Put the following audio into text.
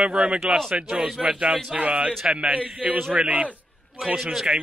When Roman Glass St George went down to 10 men, it was really Corsham's game.